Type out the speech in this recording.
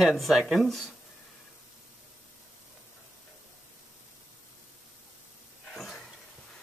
10 seconds.